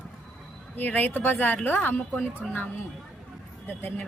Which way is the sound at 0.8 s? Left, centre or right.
Left.